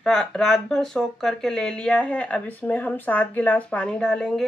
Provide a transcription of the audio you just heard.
रात भर सोख करके ले लिया है। अब इसमें हम 7 गिलास पानी डालेंगे।